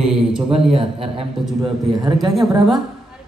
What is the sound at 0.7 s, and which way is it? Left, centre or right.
A man's voice, centre.